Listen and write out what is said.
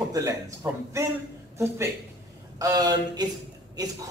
Of the lens, from thin to thick. It's